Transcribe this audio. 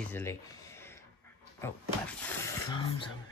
Easily. Oh, I found something.